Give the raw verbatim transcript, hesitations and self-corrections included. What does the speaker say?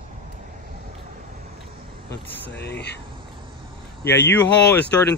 Let's see. Yeah, U-Haul is starting